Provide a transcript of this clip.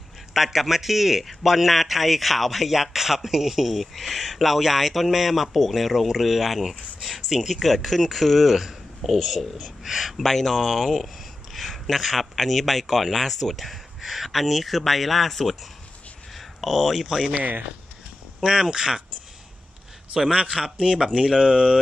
ตัดกลับมาที่บอนนาไทยขาวพยัคฆ์ครับนี่ เราย้ายต้นแม่มาปลูกในโรงเรือน สิ่งที่เกิดขึ้นคือ โอ้โห ใบน้อง นะครับ อันนี้ใบก่อนล่าสุด อันนี้คือใบล่าสุด โอ้ยพออีแม่ งามคัก สวยมากครับ นี่แบบนี้เล